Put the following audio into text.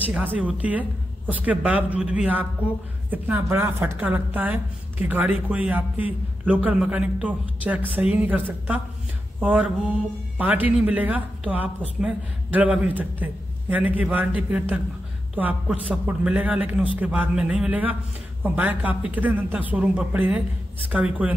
अच्छी खासी होती है, उसके बावजूद भी आपको इतना बड़ा फटका लगता है कि गाड़ी कोई आपकी लोकल मैकेनिक तो चेक सही नहीं कर सकता और वो पार्ट ही नहीं मिलेगा तो आप उसमें डलवा भी नहीं सकते। यानी कि वारंटी पीरियड तक तो आपको कुछ सपोर्ट मिलेगा लेकिन उसके बाद में नहीं मिलेगा। और बाइक आपकी कितने दिन तक शोरूम पर पड़ी है इसका भी कोई।